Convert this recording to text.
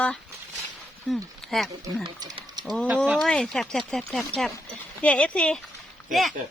แซ่บนะ โอ้ย แซ่บ แซ่บ แซ่บ แซ่บ แซ่บ เนี่ย เอฟซี เนี่ย